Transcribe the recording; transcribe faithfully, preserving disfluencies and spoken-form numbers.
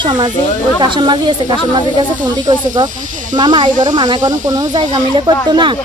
সমাজে ওই কাশেম মাঝি আছে, কাশেম মাঝির কাছে ফোন দি কইছে গো মামা এই ঘরে মানা করেন, কোনো জায়গা মিলে করতো না।